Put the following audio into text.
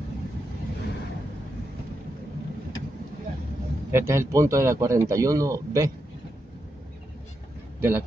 Este es el punto de la 41B. De la